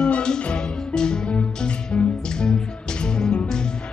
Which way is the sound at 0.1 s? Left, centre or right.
Left.